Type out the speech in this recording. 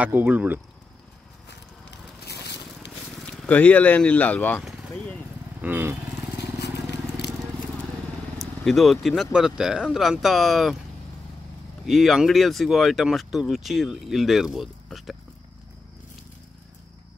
ಸಾಕು, ಉಗುಳ್ಬಿಡು. ಕಹಿ ಎಲ್ಲ ಏನಿಲ್ಲ ಅಲ್ವಾ? ಹ್ಞೂ, ಇದು ತಿನ್ನಕ್ಕೆ ಬರುತ್ತೆ ಅಂದ್ರೆ ಅಂಥ ಈ ಅಂಗಡಿಯಲ್ಲಿ ಸಿಗೋ ಐಟಮ್ ಅಷ್ಟು ರುಚಿ ಇಲ್ಲದೆ ಇರ್ಬೋದು ಅಷ್ಟೆ.